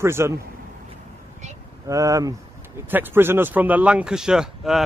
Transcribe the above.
Prison. It takes prisoners from the Lancashire